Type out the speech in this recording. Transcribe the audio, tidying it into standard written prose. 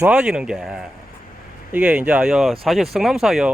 좋아지는 게 이게 이제 사실 석남사.